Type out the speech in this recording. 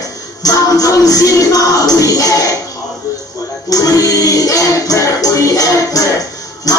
Hmang thong si ma ui e. Ui e pher, ui e pher.